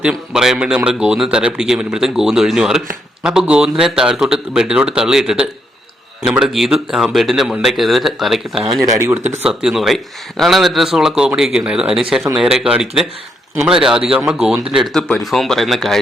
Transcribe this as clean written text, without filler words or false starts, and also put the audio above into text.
പറയാൻ വേണ്ടി നമ്മുടെ ഗോവിന്ദൻ തല പിടിക്കാൻ വരുമ്പോഴത്തേക്കും ഗോവിന്ദ് ഒഴിഞ്ഞു മാറും. അപ്പോൾ ഗോവിന്ദനെ താഴത്തോട്ട് ബെഡിലോട്ട് തള്ളിയിട്ടിട്ട് നമ്മുടെ ഗീതു ബെഡിന്റെ മണ്ടയ്ക്ക് കയറിയിട്ട് തലയ്ക്ക് താഞ്ഞൊരു അടി കൊടുത്തിട്ട് സത്യം എന്ന് പറയും. കാണാൻ നല്ല രസമുള്ള കോമഡിയൊക്കെ ഉണ്ടായിരുന്നു. അതിനുശേഷം നേരെ കാണിക്കുന്നത് നമ്മളെ രാധികാമ്മ ഗോവിന്ദിന്റെ അടുത്ത് പരിഭവം പറയുന്ന കാഴ്ച.